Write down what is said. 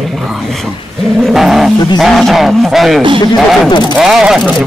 Ah ouais, ça c'est